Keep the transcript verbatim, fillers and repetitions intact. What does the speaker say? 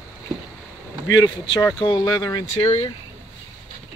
Beautiful charcoal leather interior.